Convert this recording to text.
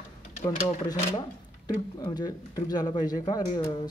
कोणत्या ऑपरेशनला ट्रिप, म्हणजे ट्रिप झालं पाहिजे का?